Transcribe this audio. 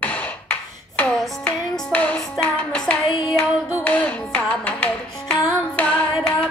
First things first, I'ma say all the words inside my head. I'm fired up.